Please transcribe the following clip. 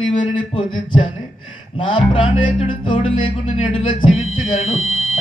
శ్రీవారిని పూజించాను. నా ప్రాణేశుడు తోడు లేకుండా నేడులో జీవించగలను.